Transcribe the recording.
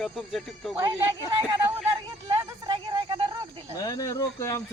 तुमच्या टिकटॉक. पहिल्या गिरायकानं उधार घेतलं, दुसऱ्या गिरायकानं रोख दिलं. नाही नाही, रोख आहे आमचं.